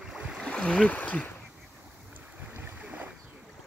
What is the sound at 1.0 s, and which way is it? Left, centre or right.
Speech, left.